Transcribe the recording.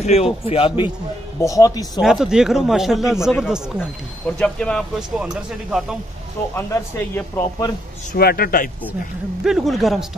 रहे हो फयाद भाई, बहुत ही सॉफ्ट। मैं तो देख रहा हूँ माशाल्लाह जबरदस्त क्वालिटी। और जबकि मैं आपको इसको अंदर से दिखाता हूँ तो अंदर से ये proper sweater type coat है, बिल्कुल गर्म।